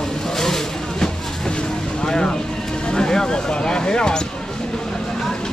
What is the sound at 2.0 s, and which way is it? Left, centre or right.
Speech, centre.